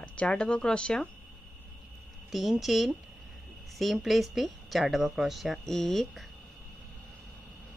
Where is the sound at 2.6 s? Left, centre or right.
Centre.